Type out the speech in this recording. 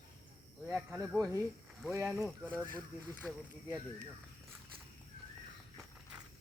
ওই একখানে বহি বই আনু, তোর বুদ্ধি বিশ্ব বুদ্ধি দিয়ে দিই।